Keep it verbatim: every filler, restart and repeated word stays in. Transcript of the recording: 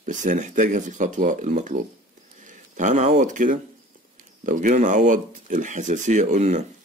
بس هنحتاجها في الخطوة المطلوبة. تعال نعوض كده. لو جينا نعوض الحساسية قلنا.